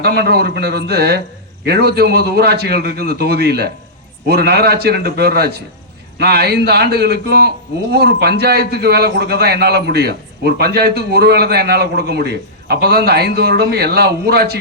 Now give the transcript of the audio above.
சட்டமன்ற உறுப்பினர் வந்து 79 ஊராட்சிகள் இருக்கு இந்த தொகுதியில். ஒரு நகராட்சி, 2 பேரூராட்சி. நான் 5 ஆண்டுகளுக்கும் ஒவ்வொரு பஞ்சாயத்துக்கு வேலை கொடுக்க தான் என்னால் முடியும். ஒரு பஞ்சாயத்துக்கு ஒரு வேலை தான் என்னால் கொடுக்க முடியும். அப்பதான் இந்த 5 வருடமும் எல்லா ஊராட்சி.